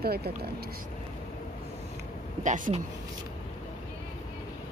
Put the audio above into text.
Ito, adjust. Taas mo.